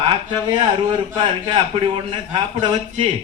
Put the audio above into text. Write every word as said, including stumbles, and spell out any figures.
பார்க்கவே அருவருப்பா இருக்கு. அப்படி ஒண்ணு சாப்பிட வச்சு.